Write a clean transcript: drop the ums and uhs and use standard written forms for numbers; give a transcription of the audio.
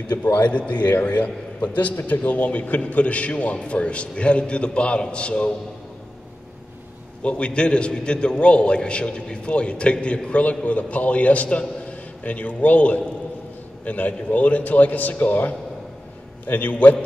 Debrided the area, but this particular one we couldn't put a shoe on first. We had to do the bottom. So what we did is we did the roll like I showed you before. You take the acrylic or the polyester and you roll it. And that you roll it into like a cigar, and you wet